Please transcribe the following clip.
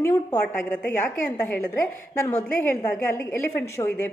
Nude part ಆಗಿರುತ್ತೆ. ಯಾಕೆ ಅಂತ ಹೇಳಿದ್ರೆ ನಾನು ಮೊದಲೇ ಹೇಳಿದಾಗೆ ಅಲ್ಲಿ ಎಲಿಫೆಂಟ್ ಶೋ ಇದೆ.